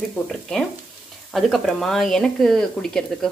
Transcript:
போட்டிருக்கேன். அதுக்கப்புறமா எனக்கு குடிக்கிறதுக்கு.